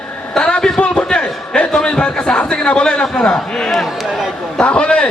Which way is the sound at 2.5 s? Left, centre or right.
Left.